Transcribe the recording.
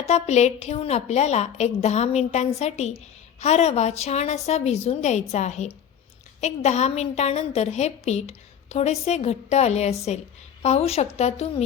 आता प्लेट ठेवून आपल्याला एक 10 मिनिटांसाठी हा रवा छान असा भिजून द्यायचा आहे. एक 10 मिनिटांनंतर हे पीठ थोडेसे घट्ट आले असेल, पाहू शकता तुम्ही.